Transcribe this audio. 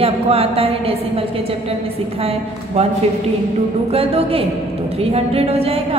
आपको आता है, डेसिमल के चैप्टर में सीखा है। 150 इंटू 2 कर दोगे तो 300 हो जाएगा।